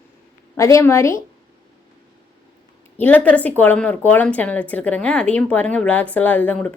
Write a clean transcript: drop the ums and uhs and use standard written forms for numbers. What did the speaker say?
அதே மாதிரி இல்லத்தரசி கோலம்னு ஒரு கோலம் சேனல் வச்சுருக்கிறேங்க. அதையும் பாருங்கள். விளாக்ஸ் எல்லாம் அதுதான் கொடுப்பேன்.